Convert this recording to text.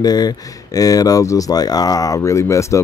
there, and I was just like, I really messed up.